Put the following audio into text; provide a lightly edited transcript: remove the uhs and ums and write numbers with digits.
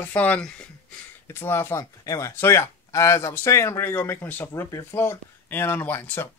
Fun. It's a lot of fun. Anyway, so yeah, as I was saying, I'm going to go make myself a root beer float and unwind. So.